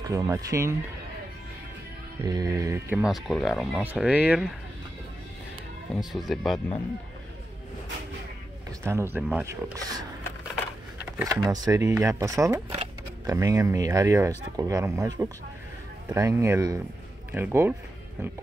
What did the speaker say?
Claw Machine. ¿Qué más colgaron? Vamos a ver. Estos de Batman. Aquí están los de Matchbox. Es una serie ya pasada. También en mi área colgaron Matchbox. Traen el Golf, el